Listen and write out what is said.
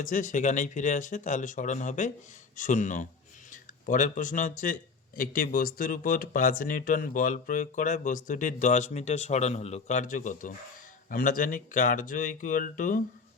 সেখানেই ফিরে আসে, তাহলে সরণ হবে 0। পরের প্রশ্ন হচ্ছে, একটি বস্তুর উপর 5 নিউটন বল প্রয়োগ করায় বস্তুটির 10 মিটার সরণ হলো, কার্য কত? আমরা জানি কার্য ইকুয়াল টু